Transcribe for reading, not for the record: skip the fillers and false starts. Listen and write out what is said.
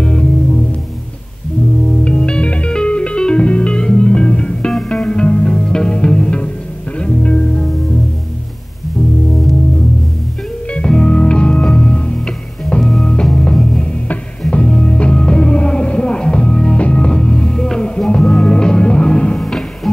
People have a clap.